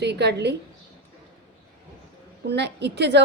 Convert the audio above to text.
सुई काढली, पुन्हा इथे जाऊन.